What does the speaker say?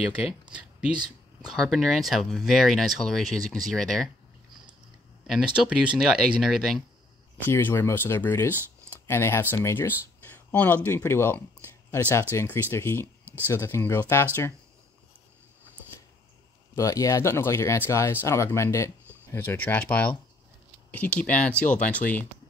Okay. These carpenter ants have very nice coloration, as you can see right there. And they're still producing, they got eggs and everything. Here's where most of their brood is. And they have some majors. All in all, they're doing pretty well. I just have to increase their heat so that they can grow faster. But yeah, don't neglect your ants, guys. I don't recommend it. Here's their trash pile. If you keep ants, you'll eventually